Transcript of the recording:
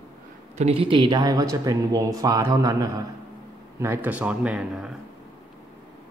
ทีนี้ที่ตีได้ก็จะเป็นวงฟ้าเท่านั้นนะฮะ Knight กับ Swordsman นะฮะ